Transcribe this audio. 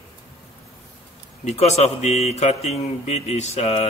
Because of the cutting bit is